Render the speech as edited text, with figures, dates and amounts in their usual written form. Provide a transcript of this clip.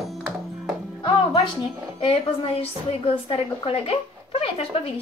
O, właśnie, poznajesz swojego starego kolegę? Pamiętasz, bawiliśmy.